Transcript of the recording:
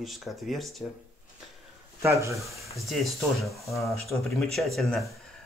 Отверстие. Также здесь тоже, что примечательно,